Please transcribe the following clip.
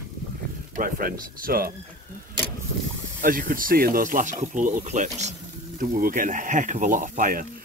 Right, friends, so as you could see in those last couple of little clips, that we were getting a heck of a lot of fire.